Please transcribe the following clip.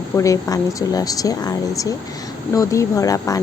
উপরে পানি চলে আসছে। আর এই যে নদী ভরা পানি।